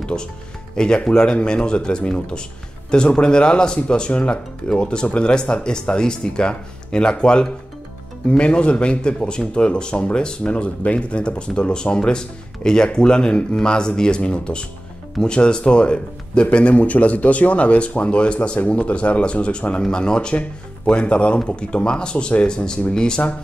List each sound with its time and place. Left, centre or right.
0.0 s speech: centre